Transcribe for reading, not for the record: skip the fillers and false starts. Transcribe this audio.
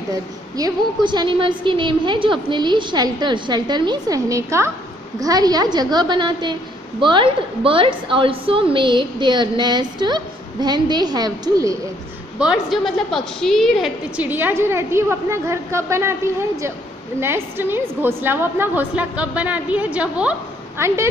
ये वो कुछ एनिमल्स की नेम है जो अपने लिए shelter, shelter means रहने का घर या जगह बनाते हैं। Birds also make their nest when they have to lay eggs. Birds जो मतलब पक्षी रहती, चिड़िया जो रहती है वो अपना घर कब बनाती है? जब नेस्ट मीन्स घोंसला, वो अपना घोंसला कब बनाती है? जब वो अंडे।